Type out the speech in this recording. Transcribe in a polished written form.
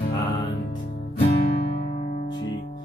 And G.